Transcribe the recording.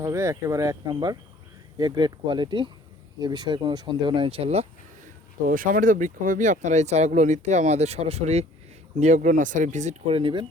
হবে একেবারে এক number, A grade quality, এ বিষয়ে কোনো সন্দেহ নাই ইনশাল্লাহ। তো সম্মানিত বৃক্ষপ্রেমী, আপনারা এই চারাগুলো নিতে আমাদের সরাসরি নিয়োগ্র নার্সারি ভিজিট করে নেবেন।